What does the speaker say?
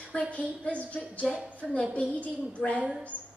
Where keepers drip jet from their beading brows.